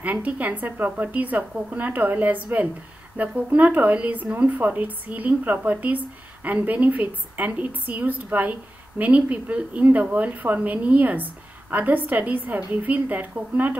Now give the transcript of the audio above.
Anti-cancer properties of coconut oil as well. The coconut oil is known for its healing properties and benefits, and it's used by many people in the world for many years. Other studies have revealed that coconut